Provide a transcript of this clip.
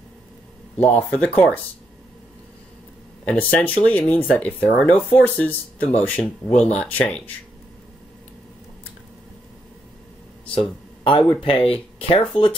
law for the course. And essentially it means that if there are no forces, the motion will not change. So I would pay careful